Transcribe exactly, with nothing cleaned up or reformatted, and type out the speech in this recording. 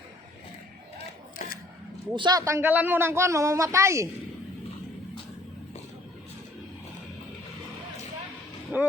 Pusa, tanggalan mo ng kuan, mamamatay.